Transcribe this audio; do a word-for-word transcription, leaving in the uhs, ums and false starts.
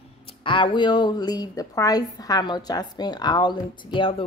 I will leave the price, how much I spent all in together.